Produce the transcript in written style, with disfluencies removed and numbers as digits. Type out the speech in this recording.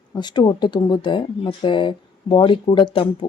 ಅಷ್ಟು ಹೊಟ್ಟೆ ತುಂಬುತ್ತೆ ಮತ್ತು ಬಾಡಿ ಕೂಡ ತಂಪು.